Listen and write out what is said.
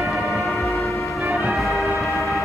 (no speech)